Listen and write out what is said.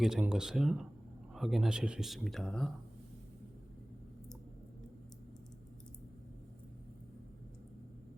된 것을 확인하실 수 있습니다.